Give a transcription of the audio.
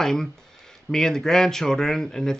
Me and the grandchildren, and if